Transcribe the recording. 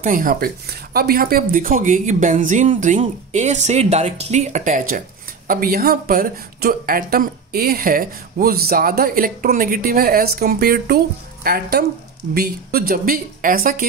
हैं यहाँ पे। अब यहाँ पे आप देखोगे कि benzene ring A से डायरेक्टली अटैच है। अब यहाँ पर जो एटम ए है वो ज्यादा इलेक्ट्रोनेगेटिव है as compare to atom B। तो जब भी ऐसा केस